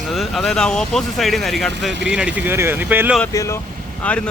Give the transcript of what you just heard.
അതായത് ആ ഓപ്പോസിറ്റ് സൈഡിൽ നിന്നായിരിക്കും അടുത്ത് ഗ്രീൻ അടിച്ച് കയറി വരുന്നത്. ഇപ്പോൾ യെല്ലോ കത്തിയല്ലോ, ആരും.